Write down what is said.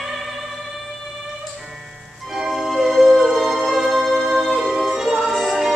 (no speech)